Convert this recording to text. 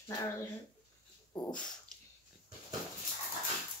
That really hurt. Oof.